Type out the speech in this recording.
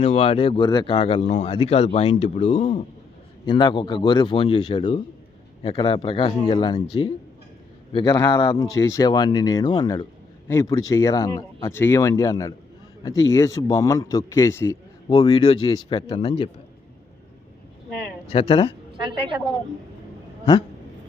వాడే గొర్రె కాగలను. అది కాదు పాయింట్. ఇప్పుడు ఇందాక ఒక గొర్రె ఫోన్ చేశాడు, ఎక్కడ ప్రకాశం జిల్లా నుంచి. విగ్రహారాధన చేసేవాడిని నేను అన్నాడు. ఇప్పుడు చెయ్యరా అన్న. ఆ చెయ్యమండి అన్నాడు. అయితే యేసు బొమ్మను తొక్కేసి ఓ వీడియో చేసి పెట్టండి అని చెప్పాను. చేస్తారా? అంతే కదా. ఆ?